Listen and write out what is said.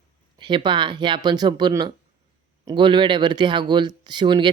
हे पहा, हे आपण संपूर्ण गोलवेड्यावरती हा गोल शिवून घेत.